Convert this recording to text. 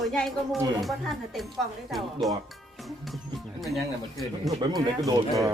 ตัวใหญ่ก็มูลงก็ท่านเต็มกล่องเลยเจ้า ดอก มันเป็นยังไงเมื่อคืน ไปมุ่งไหนก็โดนเลย